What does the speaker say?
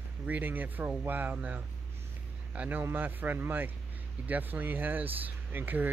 Reading it for a while now. I know my friend Mike, he definitely has encouraged.